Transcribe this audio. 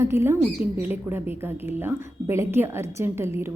ಆಗಿಲ್ಲ, ಉದ್ದಿನ ಬೇಳೆ ಕೂಡ ಬೇಕಾಗಿಲ್ಲ. ಬೆಳಗ್ಗೆ ಅರ್ಜೆಂಟಲ್ಲಿರುವ.